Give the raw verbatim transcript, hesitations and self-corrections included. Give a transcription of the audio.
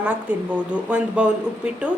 ಆರಾಮಾಗಿ ತಿನ್ಬೋದು. ಒಂದು ಬೌಲ್ ಉಪ್ಪಿಟ್ಟು.